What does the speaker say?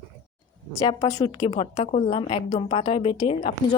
চাপা শুটকি ভর্তা করলাম একদম পাটায় বেটে। আপনি।